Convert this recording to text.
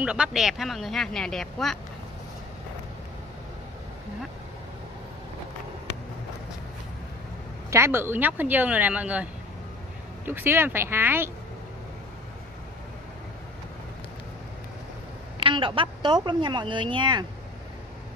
Đậu bắp đẹp ha mọi người ha, nè đẹp quá. Đó. Trái bự nhóc hết trơn rồi nè mọi người. Chút xíu em phải hái. Ăn đậu bắp tốt lắm nha mọi người nha.